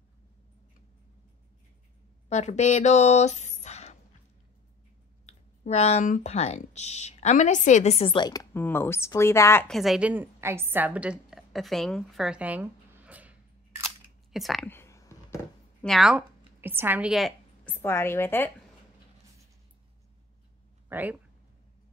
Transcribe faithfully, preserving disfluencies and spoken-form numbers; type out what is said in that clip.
Barbados Rum Punch. I'm gonna say this is like mostly that because I didn't, I subbed a, a thing for a thing. It's fine. Now it's time to get splatty with it, right?